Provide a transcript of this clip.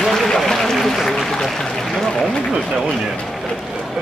なんか面白い試合多いね。